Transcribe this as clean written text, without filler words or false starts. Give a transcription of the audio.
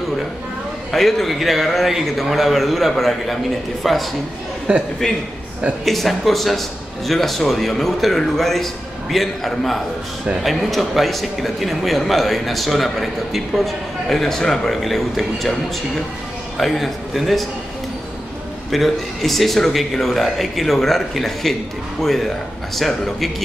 Hay otro que quiere agarrar a alguien que tomó la verdura para que la mina esté fácil. En fin, esas cosas yo las odio. Me gustan los lugares bien armados. Sí. Hay muchos países que la tienen muy armada. Hay una zona para estos tipos, hay una zona para el que le gusta escuchar música, hay una, ¿entendés? Pero es eso lo que hay que lograr. Hay que lograr que la gente pueda hacer lo que quiera.